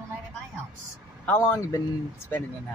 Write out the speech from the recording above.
Night at my house. How long you been spending the night?